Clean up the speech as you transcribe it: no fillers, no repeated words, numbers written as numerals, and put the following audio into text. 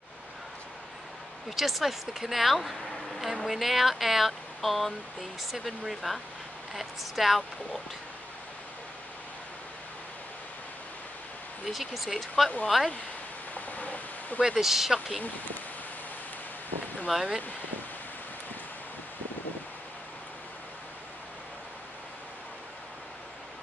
We've just left the canal and we're now out on the Severn River at Stourport. As you can see, it's quite wide. The weather's shocking at the moment.